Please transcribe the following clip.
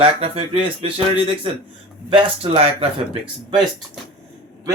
Lycra fabric speciality দেখছেন, best Lycra fabrics, best.